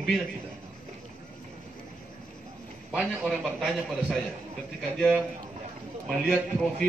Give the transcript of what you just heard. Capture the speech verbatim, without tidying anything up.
Membina kita. Banyak orang bertanya pada saya ketika dia melihat profil.